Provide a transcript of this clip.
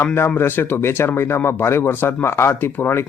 આમને આમ રહેશે તો 2-4 મહિનામાં ભારે વરસાદમાં આ અતિ પૌરાણિક.